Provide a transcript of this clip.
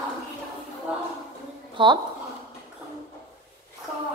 Pop.